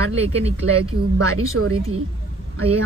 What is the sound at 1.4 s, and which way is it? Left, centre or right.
Speech, right.